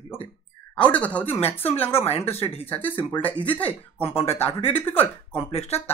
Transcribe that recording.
Okay, ଆଉ ଗୋଟେ କଥା ହେଉଛି, ମ୍ୟାକ୍ସିମମ୍ ପିଲାଙ୍କର ମାଇଣ୍ଡରେ ସେଟ୍ ହେଇସାରିଛି, ସିମ୍ପଲଟା ଇଜି ଥାଏ, କମ୍ପାଉଣ୍ଡଟା ତାଠୁ ଟିକେ ଡିଫିକଲ୍ଟ, କମ୍ପ୍ଲେକ୍ସଟା।